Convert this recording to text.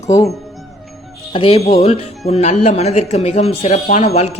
அதேபோல் உன் நல்ல மனதிற்கு மிகவும் சிறப்பான வாழ்க்கை.